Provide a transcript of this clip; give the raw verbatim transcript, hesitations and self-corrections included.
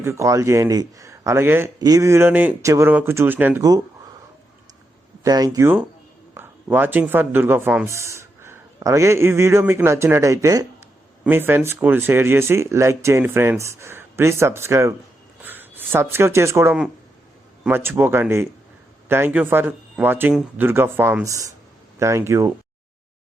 Call చేయండి. అలాగే ఈ వీడియోని చివరి వరకు చూసినందుకు thank you watching for Durga Farms. అలాగే ఈ వీడియో మీకు నచ్చినట్టయితే మీ ఫ్రెండ్స్ కూడా షేర్ చేసి లైక్ చేయండి friends. Please subscribe subscribe చేసుకోవడం మర్చిపోకండి. Thank you for watching Durga Farms. Thank you.